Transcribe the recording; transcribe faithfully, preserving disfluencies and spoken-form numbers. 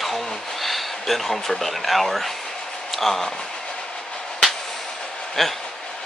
Home, been home for about an hour. Um, yeah.